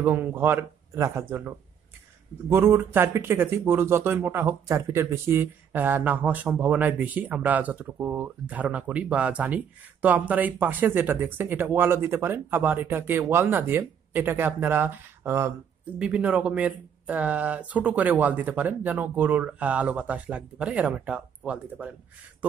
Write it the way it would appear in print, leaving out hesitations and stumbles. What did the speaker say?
এবং ঘর রাখার জন্য। গরুর 4 ফিট রেখেছি। গরু যতই মোটা হোক 4 ফিটের বেশি না হওয়ার সম্ভাবনাই বেশি, আমরা যতটুকু ধারণা করি বা জানি। তো আপনারা এই পাশে যেটা দেখছেন এটা ওয়ালও দিতে পারেন, আবার এটাকে ওয়াল না দিয়ে এটাকে আপনারা বিভিন্ন রকমের ছোট করে ওয়াল দিতে পারেন, যেন গরুর আলো বাতাস লাগতে পারে, এরকম একটা ওয়াল দিতে পারেন। তো।